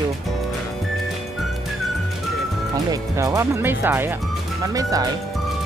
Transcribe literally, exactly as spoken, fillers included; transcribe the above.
ของเด็กแต่ว่ามันไม่ใสอ่ะ มันไม่ใส